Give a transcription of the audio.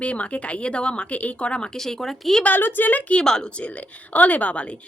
মাকে খাইয়ে দেওয়া, মাকে এই করা, মাকে সেই করা, কি ভালো ছেলে, কি ভালো ছেলে, ওলে বাবালে।